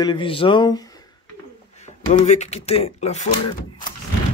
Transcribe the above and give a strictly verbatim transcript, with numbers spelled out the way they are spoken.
Televisão. Vamos ver o que que tem lá fora.